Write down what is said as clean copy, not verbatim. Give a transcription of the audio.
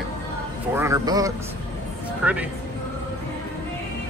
400 bucks. It's pretty.